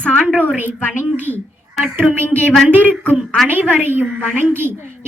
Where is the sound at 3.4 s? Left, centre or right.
Right.